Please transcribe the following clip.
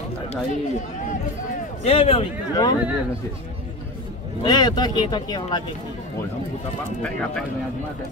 Aí. E aí, meu amigo? Bom? Ei, eu tô aqui, live aqui. Oi, vamos botar pra pegar.